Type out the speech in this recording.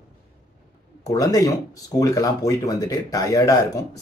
குழந்தையும் ஸ்கூலுக்கெல்லாம் போயிட்டு வந்துட்டு டயர்டா இருக்கும்.